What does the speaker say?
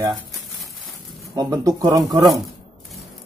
Ya, membentuk gorong-gorong.